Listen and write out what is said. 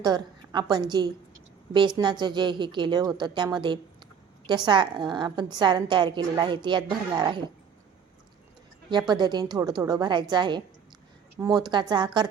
तर आपण जी बेसनाचं जे हे केलं होतं त्यामध्ये त्या आपण सारण तयार केलेलं आहे ते यात भरणार आहे. या पद्धतीने थोडं थोडं भरायचं आहे. मोदकाचा आकार.